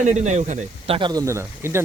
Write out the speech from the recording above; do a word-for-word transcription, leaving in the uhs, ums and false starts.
ইন্টারনেটই নাই ওখানে, টাকার জন্য না, ইন্টারনেট।